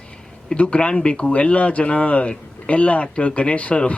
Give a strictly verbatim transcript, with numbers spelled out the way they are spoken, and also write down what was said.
ಇದು ಗ್ರ್ಯಾಂಡ್ ಬೇಕು. ಎಲ್ಲ ಜನ, ಎಲ್ಲ ಆ್ಯಕ್ಟರ್, ಗಣೇಶ್ ಸರ್.